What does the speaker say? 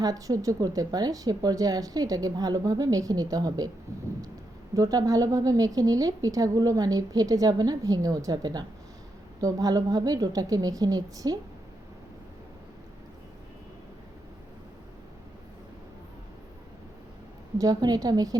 হাত সহ্য করতে পারে সে পর্যায়ে আসলে এটাকে ভালোভাবে মেখে নিতে হবে। ডোটা ভালোভাবে মেখে নিলে পিঠাগুলো মানে ফেটে যাবে না, ভেঙেও যাবে না। তো ভালোভাবে ডোটাকে মেখে নিচ্ছি। যখন এটা মেখে